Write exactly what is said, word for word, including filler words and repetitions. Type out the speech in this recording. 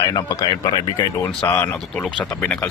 Tayo ng pagkain para ibigay doon sa natutulog sa tabi ng kalsada.